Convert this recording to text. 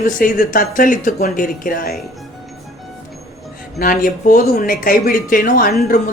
செய்து தத்தளித்துக் கொண்டிருக்கிறாய். நான் எப்போது உன்னை கைபிடித்தேனோ அன்று.